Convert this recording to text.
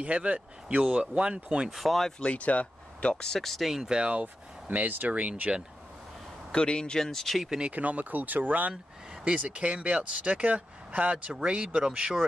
You have it, your 1.5 litre DOK 16 valve Mazda engine. Good engines, cheap and economical to run. There's a cambelt sticker, hard to read, but I'm sure